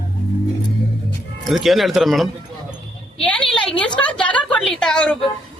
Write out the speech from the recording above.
ಇದಕ್ಕೆ ಏನು ಹೇಳ್ತೀರಾ ಮೇಡಮ್? ಏನಿಲ್ಲ, ಈಗ ನಿಲ್ಸ್ಕೊಳಕ್ ಜಾಗ ಕೊಡ್ಲಿ ಅವರು.